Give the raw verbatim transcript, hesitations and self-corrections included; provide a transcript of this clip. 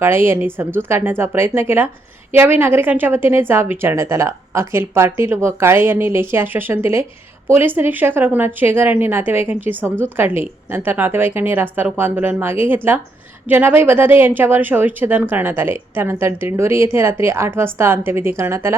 काळे यांनी समजूत काढण्याचा प्रयत्न केला. यावेळी नागरिकांच्या वतीने जाब विचारण्यात आला. अखिल पाटील व काळे यांनी लेखी आश्वासन दिले. पोलीस निरीक्षक रघुनाथ शेगर यांनी नातेवाईकांची समजूत काढली. नंतर नातेवाईकांनी रास्ता रोको आंदोलन मागे घेतला. जनाबाई बदादे यांच्यावर शवविच्छेदन करण्यात आले. त्यानंतर दिंडोरी येथे रात्री आठ वाजता अंत्यविधी करण्यात आला.